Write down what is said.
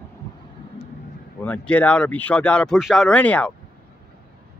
Will not get out or be shoved out or pushed out or any out.